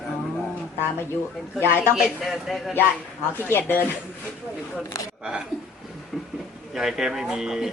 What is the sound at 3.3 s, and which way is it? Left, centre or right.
Speech, left.